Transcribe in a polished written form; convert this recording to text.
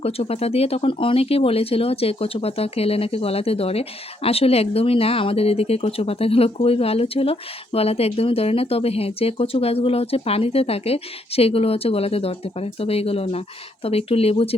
কচু পাতা দিয়ে। তখন অনেকেই বলেছিল যে কচু পাতা খেলে নাকি গলাতে ধরে। আসলে একদমই না, আমাদের এদিকে কচু পাতাগুলো খুবই ভালো ছিল, গলাতে একদমই ধরে না। তবে হ্যাঁ, যে কচু গাছগুলো হচ্ছে পানিতে থাকে সেগুলো হচ্ছে গলাতে ধরতে পারে, তবে এগুলো না। তবে একটু লেবু।